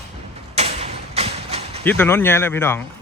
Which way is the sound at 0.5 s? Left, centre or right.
Right.